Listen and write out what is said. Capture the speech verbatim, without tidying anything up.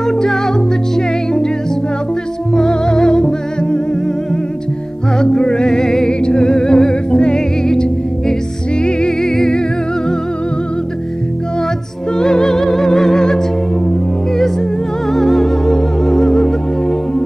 No doubt the change is felt this moment. A greater fate is sealed. God's thought is love.